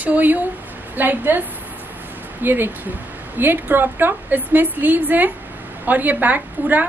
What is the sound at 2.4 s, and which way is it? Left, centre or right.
A woman's voice, right.